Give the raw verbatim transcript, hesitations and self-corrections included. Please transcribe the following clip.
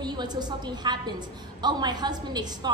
You until something happens. Oh, my husband, they stalk.